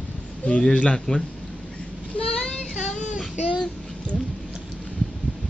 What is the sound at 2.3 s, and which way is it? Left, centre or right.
Child singing, centre.